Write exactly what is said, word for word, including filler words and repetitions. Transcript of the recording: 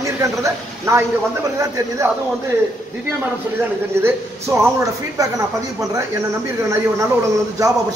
பண்ணியிருக்கேன்றதை நான் இங்கே வந்த பிறகு தான் தெரிஞ்சது. அதுவும் வந்து திவ்யா மேடம் சொல்லி தான் எனக்கு தெரிஞ்சது. ஸோ அவங்களோட ஃபீட்பேக்கை நான் பதிவு பண்ணுறேன். என்னை நம்பி இருக்கிற நிறைய நல்ல உள்ளவங்க வந்து ஜாப்.